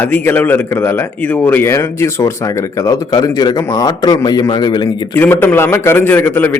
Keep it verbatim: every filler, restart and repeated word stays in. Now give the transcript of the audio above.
அதிக அளவில் இருக்கிறதால இது ஒரு எனர்ஜி சோர்ஸாக இருக்கு. அதாவது கருஞ்சீரகம் ஆற்றல் மையமாக விளங்கிக்கிட்டு. இது மட்டும் இல்லாமல் கருஞ்சீரகத்தில்.